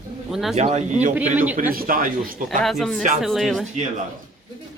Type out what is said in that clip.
Я У нас в ее Дніпрі мені предупреждаю, что так разом не селили. нельзя здесь делать.